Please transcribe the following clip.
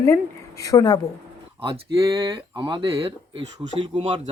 শোনাবো। আজকে আমাদের এই সুশীল কুমার।